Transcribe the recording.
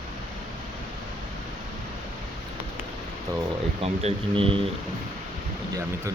তো এই কম্পিউটাৰখিনি এতিয়া আমি।